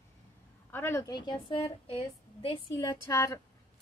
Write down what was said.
Ahora lo que hay que hacer es deshilachar.